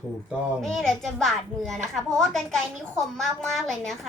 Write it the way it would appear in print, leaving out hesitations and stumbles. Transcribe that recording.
ถูกต้อง นี่เดี๋ยวจะบาดมือนะคะ เพราะว่ากรรไกรนี้คมมากๆเลยนะคะ